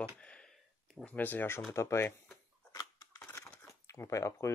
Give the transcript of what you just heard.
Buchmesse ja schon mit dabei. Wobei April.